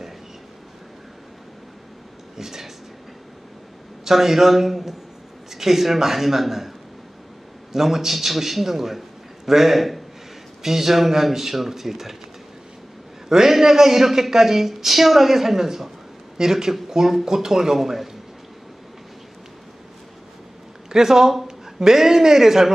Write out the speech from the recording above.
일탈했을 때. 저는 이런 케이스를 많이 만나요. 너무 지치고 힘든 거예요. 왜? 비전과 미션으로부터 일탈했기 때문에. 왜 내가 이렇게까지 치열하게 살면서 이렇게 고통을 경험해야 됩니까? 그래서 매일매일의 삶을